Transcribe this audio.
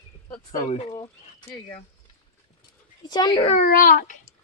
That's so cool. There you go. It's under a rock.